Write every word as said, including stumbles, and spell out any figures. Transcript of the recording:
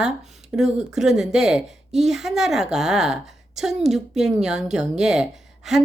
그리고 그러는데 이 하나라가 천육백 년경에 한